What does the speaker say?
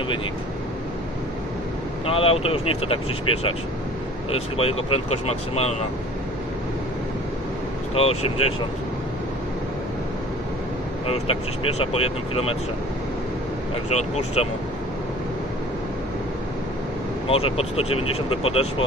Wynik. No ale auto już nie chce tak przyspieszać. To jest chyba jego prędkość maksymalna. 180. No już tak przyspiesza po jednym kilometrze. Także odpuszczę mu. Może pod 190 by podeszło,